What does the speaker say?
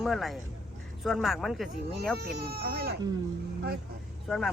เมื่อไหร่ส่วนมากมันก็สิมีแนวเป็น เอาให้หน่อย ส่วนมาก